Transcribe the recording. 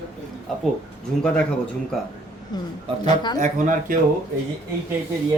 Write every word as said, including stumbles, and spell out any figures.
আপু, ঝুমকা দেখাবো, ঝুমকা। হুম অর্থাৎ এখন আর কেউ এই যে এই টাইপের।